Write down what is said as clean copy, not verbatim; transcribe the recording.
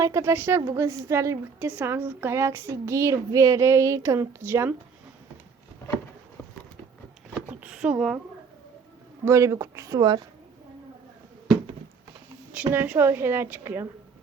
Arkadaşlar, bugün sizlerle birlikte Samsung Galaxy Gear VR'yi tanıtacağım. Kutusu bu. Böyle bir kutusu var. İçinden şöyle şeyler çıkıyor.